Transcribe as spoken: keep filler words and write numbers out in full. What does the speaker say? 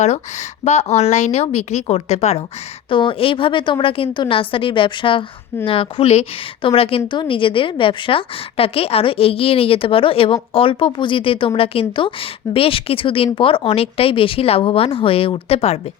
পারো বা অনলাইনেও বিক্রি করতে পারো। তো এইভাবে তোমরা কিন্তু নার্সারির ব্যবসা খুলে তোমরা কিন্তু নিজেদের ব্যবসাটাকে আরও এগিয়ে নিয়ে যেতে পারো এবং অল্প পুঁজিতে তোমরা কিন্তু বেশ কিছুদিন পর অনেকটাই বেশি লাভবান হয়ে উঠতে পারবে।